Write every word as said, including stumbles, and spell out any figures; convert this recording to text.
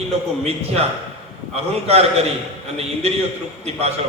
લોકો મિથ્યા અહંકાર કરી અને ઇન્દ્રિયો તૃપ્તિ પાછળ.